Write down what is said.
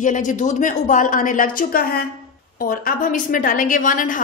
ये लें जी, दूध में उबाल आने लग चुका है और अब हम इसमें डालेंगे 1.5